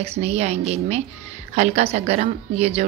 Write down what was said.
नहीं आएंगे इनमें। हल्का सा गर्म ये जो